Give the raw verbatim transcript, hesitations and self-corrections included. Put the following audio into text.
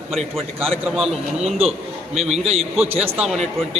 మరి ఇటువంటి కార్యక్రమాలు మున్ముందు మేము ఇంకా ఎక్కువ చేస్తామనేటువంటి.